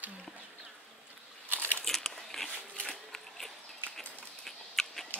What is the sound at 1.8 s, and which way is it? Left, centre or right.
Crumpling, centre.